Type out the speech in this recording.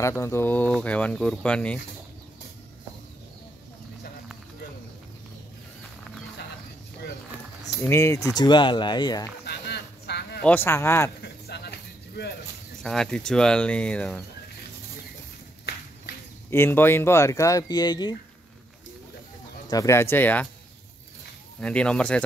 Untuk hewan kurban nih. Ini dijual lah ya. Oh, sangat. Sangat dijual nih, teman. Info-info harga piye iki? Japri aja ya. Nanti nomor saya.